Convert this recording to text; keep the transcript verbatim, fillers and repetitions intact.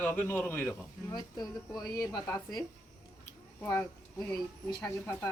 হবে নরম এরকম। ওই তো ওই যে ইয়ের পাতা আছে, ওই পুঁই শাকের পাতা।